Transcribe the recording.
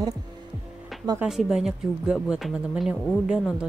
Makasih banyak juga buat teman-teman yang udah nonton.